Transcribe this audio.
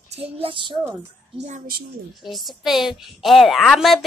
Tell you show them. You never shown them. Here's the food, and I'm a.